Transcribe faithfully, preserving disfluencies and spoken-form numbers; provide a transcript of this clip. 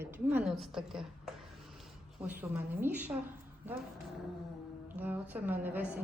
У мене ось таке. Ось у мене Міша. Да? Да, оце в мене весь.